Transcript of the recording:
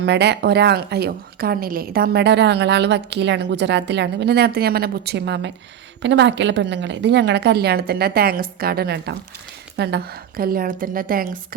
അമ്മയുടെ അയ്യോ കാണില്ലേ, ഇത് അമ്മയുടെ ഒരാങ്ങളാൾ വക്കീലാണ്, ഗുജറാത്തിലാണ്. പിന്നെ നേരത്തെ ഞാൻ പറഞ്ഞ ബുച്ചിമാമൻ, പിന്നെ ബാക്കിയുള്ള പെണ്ണുങ്ങൾ. ഇത് ഞങ്ങളുടെ കല്യാണത്തിന്റെ thanks കാർഡാണ് കേട്ടോ. കണ്ടോ, കല്യാണത്തിന്റെ thanks.